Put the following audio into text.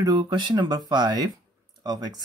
To do question number 5 of exercise.